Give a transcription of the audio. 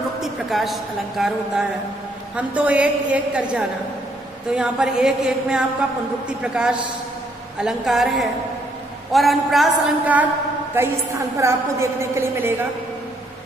पुनरुक्ति प्रकाश अलंकार होता है। हम तो एक एक कर जाना, तो यहाँ पर एक एक में आपका पुनरुक्ति प्रकाश अलंकार है। और अनुप्रास अलंकार कई स्थान पर आपको देखने के लिए मिलेगा।